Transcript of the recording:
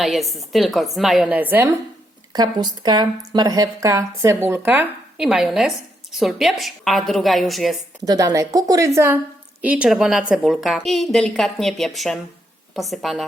Jest tylko z majonezem, kapustka, marchewka, cebulka i majonez, sól, pieprz, a druga już jest dodane kukurydza i czerwona cebulka i delikatnie pieprzem posypana.